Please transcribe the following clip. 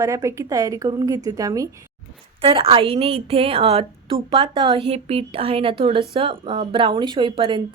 बऱ्यापैकी तयारी करून घेतली होती आम्ही. तर आईने इथे तुपात हे पीठ आहे ना थोडंसं ब्राउनिश होईपर्यंत.